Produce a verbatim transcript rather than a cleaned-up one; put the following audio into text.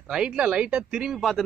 ரைட்ல லைட்டா திரும்பி பார்த்து.